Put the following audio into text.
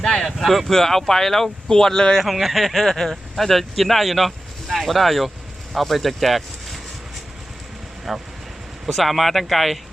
ได้เหรอครับ เผื่อเอาไปแล้วกวนเลยทำไง น่าจะกินได้อยู่เนาะ ได้ ก็ได้อยู่ เอาไปแจกๆครับอุตส่าห์มาตั้งไกล